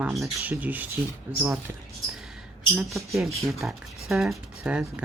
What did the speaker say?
Mamy 30 zł. No to pięknie, tak. C, C, zgadza.